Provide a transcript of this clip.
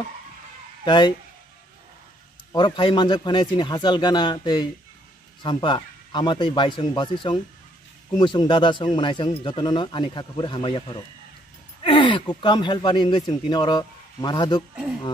Tai oro phai manjak phanai chini hachal gana tei sampa ama tei baisong bachisong kumusong dadasong manaisong jotono ani kha kuphur hambai yapharo. Kupkam helper ni wngwi chwng tini oro Marhaduk.